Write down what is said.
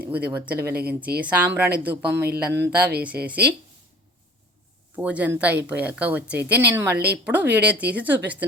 ఉది ఒత్తులు వెలిగించి సాంబ్రాణి ధూపం ఇల్లంతా వేసేసి పూజ అంతా అయిపోయాక వచ్చైతే నేను మళ్ళీ ఇప్పుడు వీడియో తీసి చూపిస్తున్నాను.